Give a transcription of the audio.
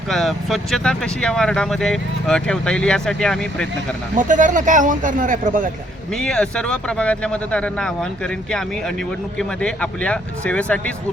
स्वच्छता कशी या वार्डामध्ये ठेवता येईल यासाठी आम्ही प्रयत्न करणार. मतदारांना काय आव्हान करणार आहे प्रभागातल्या? मी सर्व प्रभागातल्या मतदारांना आवाहन करेन की आम्ही निवडणुकीमध्ये आपल्या सेवेसाठीच.